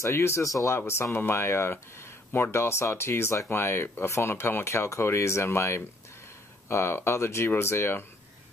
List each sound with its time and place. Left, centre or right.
0.1 s speech: left
0.4 s speech: left
0.7 s speech: left